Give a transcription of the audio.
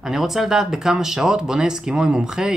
אני רוצה לדעת בכמה שעות בונה אסקימואי מומחה.